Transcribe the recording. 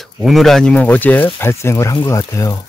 오늘 아니면 어제 발생을 한 것 같아요.